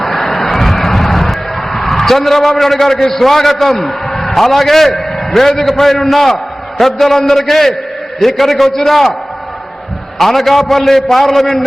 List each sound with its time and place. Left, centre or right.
0.0 s vehicle: centre
7.3 s a man's voice: centre
10.2 s a man's voice: centre